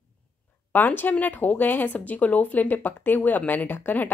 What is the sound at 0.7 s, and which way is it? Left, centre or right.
A woman's voice, left.